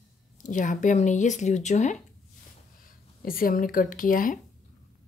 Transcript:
यहाँ पे हमने ये स्लीव जो है इसे हमने कट किया है।